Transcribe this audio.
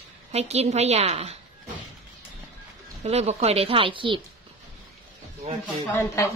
ໃຜກິນໃຜຢາ ກໍເລີຍບໍ່ຄ່ອຍໄດ້ຖ່າຍຄລິບ.